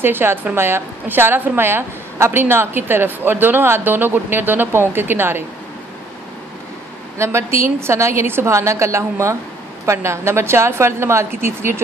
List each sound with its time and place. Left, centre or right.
0.0 s a woman's voice: right
7.2 s a woman's voice: right